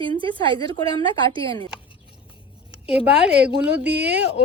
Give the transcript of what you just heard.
ইঞ্চি সাইজের করে আমরা কাটিয়ে নিই। এবার এগুলো দিয়ে।